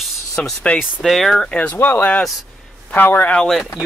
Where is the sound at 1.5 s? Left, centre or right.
Left.